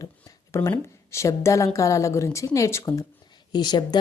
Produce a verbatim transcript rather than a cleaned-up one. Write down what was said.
ఇప్పుడు మనం శబ్దాలంకారాల గురించి నేర్చుకుందాం. ఈ శబ్ద.